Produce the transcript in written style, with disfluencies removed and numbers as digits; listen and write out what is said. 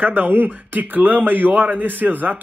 Cada um que clama e ora nesse exato